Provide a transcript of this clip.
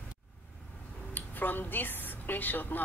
From this screenshot now,